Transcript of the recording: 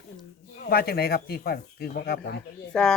ว่าจังไหนครับที่ฟังคือบ่ครับผม สา